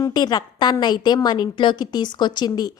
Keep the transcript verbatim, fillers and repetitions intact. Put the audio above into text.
ఇంటి రక్తాన్నైతే మన ఇంట్లోకి తీసుకొచ్చింది.